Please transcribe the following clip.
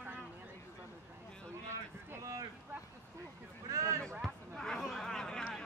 Trying to manage his other things, so he went to stick. He left the school because he was harassing him.